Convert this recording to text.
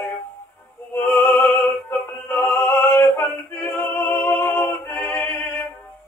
Words of life and beauty.